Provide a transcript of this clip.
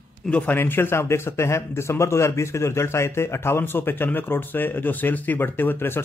जो फाइनेंशियल्स आप देख सकते हैं, दिसंबर 2020 के जो रिजल्ट्स आए थे 5895 करोड़ से जो सेल्स थी बढ़ते हुए 63।